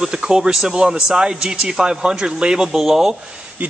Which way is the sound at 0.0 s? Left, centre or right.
Centre.